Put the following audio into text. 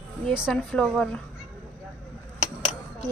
ये सनफ्लावर।